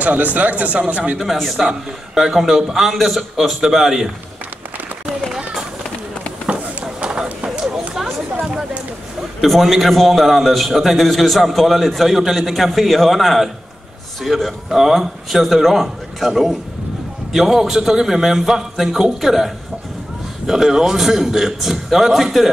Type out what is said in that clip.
Alldeles strax tillsammans med det mesta. Välkomna upp Anders Österberg. Du får en mikrofon där, Anders. Jag tänkte vi skulle samtala lite, så jag har gjort en liten kaféhörna här. Ser det. Ja, känns det bra? Kanon. Jag har också tagit med mig en vattenkokare. Ja, det var väl fyndigt. Ja, jag tyckte det.